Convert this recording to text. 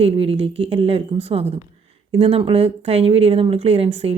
Sale വീഡിയോയിലേക്ക് എല്ലാവർക്കും സ്വാഗതം. ഇന്ന് നമ്മൾ കഴിഞ്ഞ വീഡിയോയിൽ നമ്മൾ ക്ലിയറൻസ് സെയിൽ.